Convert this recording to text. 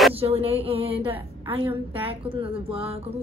It's Jolene and I am back with another vlog.